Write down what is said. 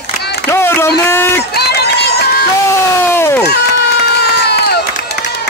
Go, Dominic! Go!